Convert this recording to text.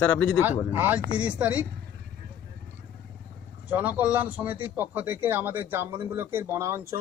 Sir, আপনি যদি একটু বলেন। আজ 30 তারিখ জনকল্যাণ সমিতির পক্ষ থেকে আমাদের জামবনি ব্লকের বনা অঞ্চল।